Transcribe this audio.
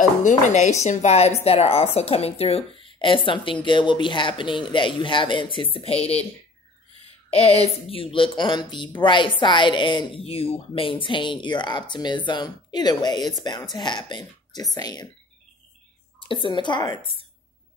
Illumination vibes that are also coming through as something good will be happening that you have anticipated. As you look on the bright side and you maintain your optimism. Either way, it's bound to happen. Just saying. It's in the cards.